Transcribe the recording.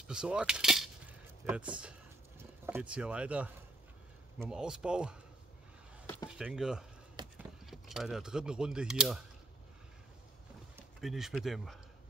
Besorgt. Jetzt geht's hier weiter mit dem Ausbau. Ich denke, bei der dritten Runde hier bin ich mit dem